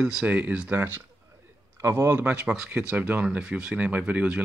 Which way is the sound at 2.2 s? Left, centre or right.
Centre.